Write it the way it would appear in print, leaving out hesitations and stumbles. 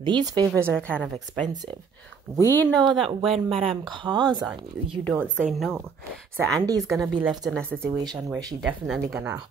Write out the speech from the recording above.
These favors are kind of expensive. We know that when Madame calls on you, you don't say no. So Andy's gonna be left in a situation where she definitely gonna